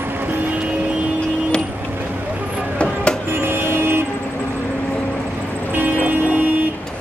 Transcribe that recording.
(no speech)